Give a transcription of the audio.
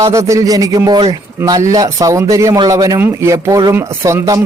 പാദത്തിൽ ജനിക്കുമ്പോൾ നല്ല സൗന്ദര്യമുള്ളവനും എപ്പോഴും സ്വന്തം